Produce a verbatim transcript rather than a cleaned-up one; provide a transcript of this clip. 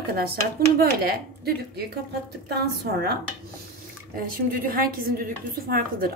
Arkadaşlar bunu böyle düdüklüyü kapattıktan sonra, şimdi düdüğü, herkesin düdüklüsü farklıdır.